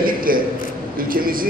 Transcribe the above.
Özellikle ülkemizi.